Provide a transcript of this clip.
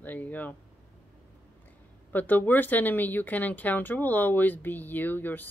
There you go. But the worst enemy you can encounter will always be you, yourself.